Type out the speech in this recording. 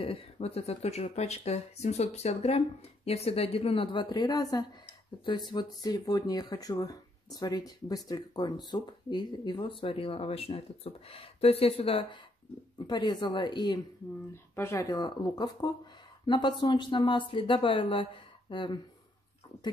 Вот эта тоже пачка 750 грамм. Я всегда делю на 2-3 раза. То есть вот сегодня я хочу сварить быстрый какой-нибудь суп. И его сварила, овощной этот суп. То есть я сюда порезала и пожарила луковку на подсолнечном масле. Добавила.